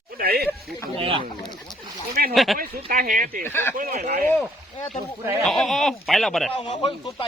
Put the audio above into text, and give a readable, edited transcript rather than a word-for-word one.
ผู้ใด ผู้ใดอ่ะ บ่แม่นหัวควายสุดตาแหติ ควายน้อยหลาย เอา ไปแล้วบัดนี้ หัวควายสุดตา